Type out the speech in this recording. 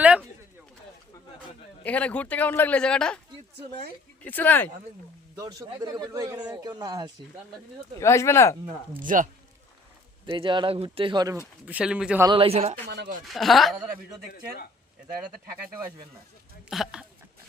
এখানে ঘুরতে কেমন লাগলো এই জায়গাটা? কিচ্ছু নাই। কিছু নাই। আমি দর্শকদেরকে বলবো এখানে যেন কেউ না আসে। কেউ আসবে না? না। যা, তো এই জায়গাটা ঘুরতে শহরে সেলিম বিচে ভালো লাগছে না? যারা যারা ভিডিও দেখছেন, এ জায়গাটাতে ঠেকাইতেও আসবেন না।